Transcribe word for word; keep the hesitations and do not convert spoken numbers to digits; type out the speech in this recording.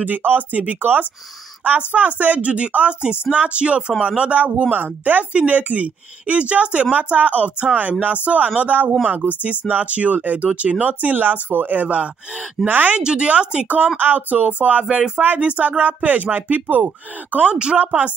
Judy Austin, because as far as say Judy Austin snatch Yul from another woman, definitely it's just a matter of time. Na so another woman go still snatch Yul Edochie. Nothing lasts forever. Na Judy Austin come out oh, for her verified Instagram page, my people, come drop and.